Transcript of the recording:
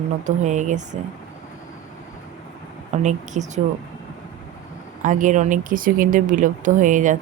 উন্নত হয়ে গেছে। অনেক কিছু আগের অনেক কিছু কিন্তু বিলুপ্ত হয়ে যাচ্ছে।